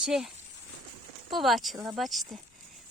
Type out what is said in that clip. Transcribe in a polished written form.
Ще побачила, бачите.